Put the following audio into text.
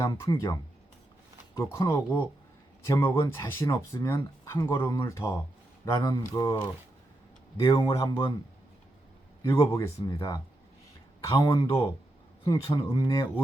풍경 그 코너고 제목은 자신 없으면 한 걸음을 더 라는 그 내용을 한번 읽어보겠습니다. 강원도 홍천 읍내.